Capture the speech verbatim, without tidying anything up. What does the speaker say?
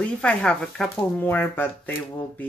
Believe I have a couple more, but they will be.